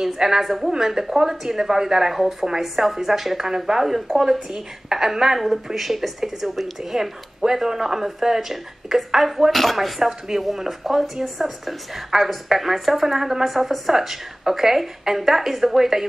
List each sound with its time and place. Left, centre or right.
0.0 s a woman's voice: centre
0.4 s a woman's voice: centre
0.7 s a woman's voice: centre
5.8 s a woman's voice: centre
9.5 s a woman's voice: centre
9.8 s a woman's voice: centre